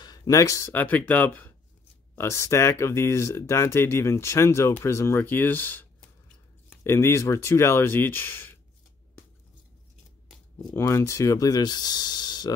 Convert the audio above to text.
Next, I picked up a stack of these Donte DiVincenzo Prizm rookies, and these were $2 each. 1, 2, I believe there's